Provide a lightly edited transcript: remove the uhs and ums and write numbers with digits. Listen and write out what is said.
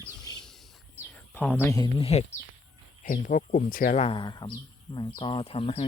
พอมาเห็นเห็ด เห็นพวกกลุ่มเชื้อราครับ มันก็ทำให้